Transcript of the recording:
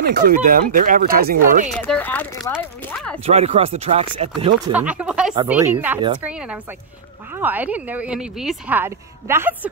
Include them. Their advertising worked. Their ad, right, yes. It's right across the tracks at the Hilton. I was seeing that screen and I was like, wow, I didn't know NEB's had. That's